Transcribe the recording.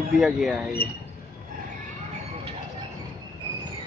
दिया गया है ये।